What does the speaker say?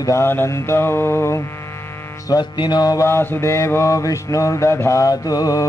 दानन्तौ। स्वस्ति नो वासुदेवो विष्णुर्दधातु।